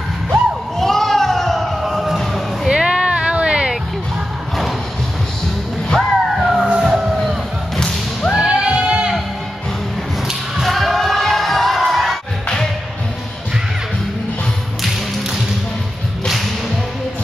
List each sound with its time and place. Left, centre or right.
0.7 s a sound: centre
2.7 s a sound: centre
5.9 s music: centre
6.7 s vehicle: centre
8.4 s music: right
10.6 s crowd: centre